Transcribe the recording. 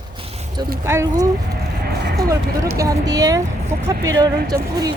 좀 깔고 흙을 부드럽게 한 뒤에 복합비료를 좀 뿌리고.